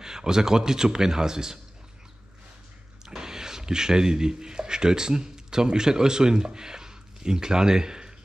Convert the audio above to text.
Aber es gerade nicht so brennheiß ist. Jetzt schneide ich die Stelzen zusammen. Ich schneide alles so in kleine